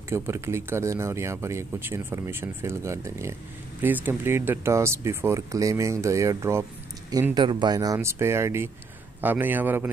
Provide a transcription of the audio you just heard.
के ऊपर क्लिक कर देना और यहाँ पर ये कुछ इन्फॉर्मेशन फिल कर देनी है। Please complete the task before claiming the airdrop. Enter Binance Pay ID। आपने यहाँ पर अपने